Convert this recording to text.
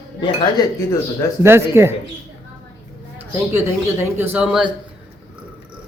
મેં સાંજે જ કીધું હતું 10. 10K. Thank you, thank you, thank you so much.